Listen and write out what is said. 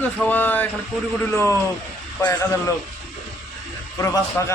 সবাই এখানে কোটি কোটি লোক, কয়েক হাজার লোক, পুরো বাস ফাঁকা।